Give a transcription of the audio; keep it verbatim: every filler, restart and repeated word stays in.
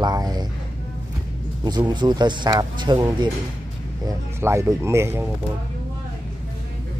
លែស៊ូមស៊ូទៅសាបឈឹងទៀត ថ្លៃដូចមាសអញ្ចឹងបងប្អូន។